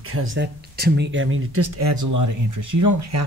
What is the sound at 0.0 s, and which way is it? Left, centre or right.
Speech, right.